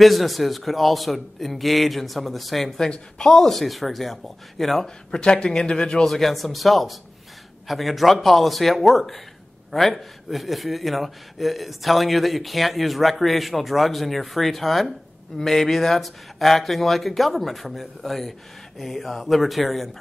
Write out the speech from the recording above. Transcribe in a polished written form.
Businesses could also engage in some of the same things. Policies, for example, protecting individuals against themselves. Having a drug policy at work, right? If you know, it's telling you that you can't use recreational drugs in your free time, maybe that's acting like a government from a libertarian